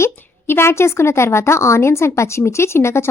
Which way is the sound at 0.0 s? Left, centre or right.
Left.